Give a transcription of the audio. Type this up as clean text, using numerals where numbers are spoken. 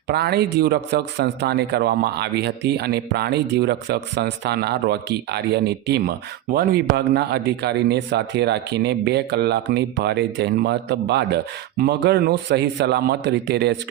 પ્રાણી જીવરક્ષક સંસ્થાને કરવામાં આવી હતી અને પ્રાણી જીવરક્ષક સંસ્થાના રોકી આર્યની ટીમ વન વિભાગના અધિકારીને સાથે રાખીને 2 કલાકની ભારે જહેમત બાદ મગરનું સહી સલામત રીતે રેસ્ક્યુ.